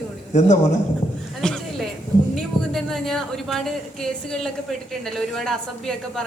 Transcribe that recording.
എന്താ മോനെ? അതെന്നുവെച്ചാലേ, ഉണ്ണി മുകുന്ദൻ എന്ന് പറഞ്ഞാൽ ഒരുപാട് കേസുകളിലൊക്കെ പെട്ടിട്ടുണ്ടല്ലോ, ഒരുപാട് അസഭ്യമൊക്കെ.